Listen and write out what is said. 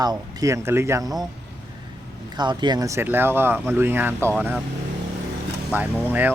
าวเที่ยงกันหรือยังเนาะ กินข้าวเที่ยงกันเสร็จแล้วก็มาลุยงานต่อนะครับ บ่ายโมงแล้ว